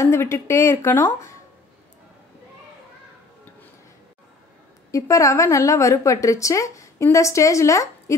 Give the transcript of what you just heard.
கலந்து விட்டுக்கிட்டே இருக்கணும். இப்போ ரவை நல்லா வறுபட்டுருச்சு. இந்த ஸ்டேஜில்.